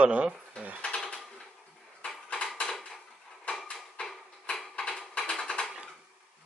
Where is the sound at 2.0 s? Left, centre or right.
Left.